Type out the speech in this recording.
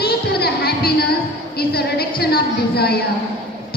Key to the happiness is the reduction of desire.